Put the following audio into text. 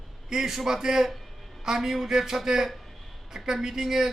এই সুবাদে আমি ওদের সাথে একটা মিটিংয়ে।